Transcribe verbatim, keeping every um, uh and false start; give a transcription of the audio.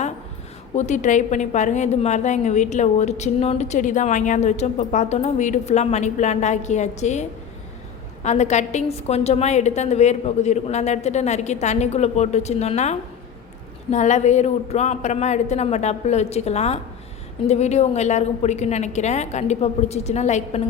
ஊற்றி ட்ரை பண்ணி பாருங்கள். இது மாதிரி தான் எங்கள் வீட்டில் ஒரு சின்னோண்டு செடி தான் வாங்கியாந்து வச்சோம். இப்போ பார்த்தோன்னா வீடு ஃபுல்லாக மணி பிளான்ட் ஆக்கியாச்சு. அந்த கட்டிங்ஸ் கொஞ்சமாக எடுத்து அந்த வேர் பகுதி இருக்கும்ல, அந்த இடத்துட்ட நறுக்கி தண்ணிக்குள்ளே போட்டு வச்சுருந்தோன்னா நல்லா வேர் விட்டுரும். அப்புறமா எடுத்து நம்ம டப்பில் வச்சுக்கலாம். இந்த வீடியோ உங்கள் எல்லாருக்கும் பிடிக்கும்னு நினைக்கிறேன். கண்டிப்பாக பிடிச்சிச்சின்னா லைக் பண்ணுங்கள்.